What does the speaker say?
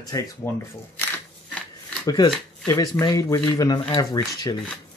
It tastes wonderful. Because if it's made with even an average chili,